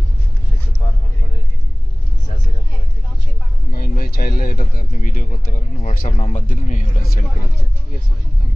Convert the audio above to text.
সেতু পার হওয়ার পরে জাজিরা পয়েন্টে কিছু। মঈন ভাই, চাইলে এটাতে আপনি ভিডিও করতে পারেন। হোয়াটসঅ্যাপ নাম্বার দিলে আমি ওটা সেন্ড করে দিই। ঠিক আছে।